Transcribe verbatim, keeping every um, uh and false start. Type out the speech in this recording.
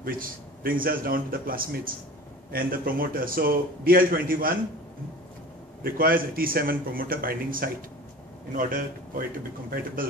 Which brings us down to the plasmids and the promoter. So B L twenty-one requires a T seven promoter binding site in order for it to be compatible.